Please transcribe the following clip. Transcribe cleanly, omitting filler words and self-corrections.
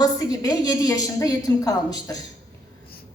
Babası gibi 7 yaşında yetim kalmıştır.